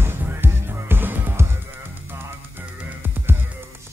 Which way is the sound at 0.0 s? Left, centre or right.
Right.